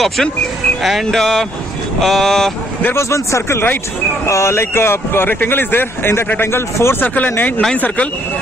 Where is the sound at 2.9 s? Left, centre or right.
Left.